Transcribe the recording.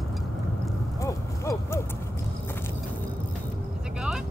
Oh, oh, oh. Is it going?